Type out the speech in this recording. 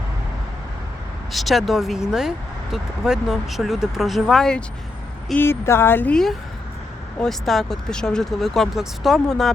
Ще до війни тут видно, що люди проживають. І далі ось так от пішов житловий комплекс в тому.